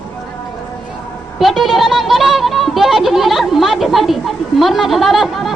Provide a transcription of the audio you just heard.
पेटवली रणांगणे, देह झिजविला मातीसाठी, मरणाच्या दारात.